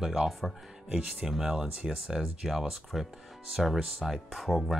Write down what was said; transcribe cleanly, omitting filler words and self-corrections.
They offer HTML and CSS, JavaScript, server-side programming.